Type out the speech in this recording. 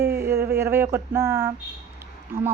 21న.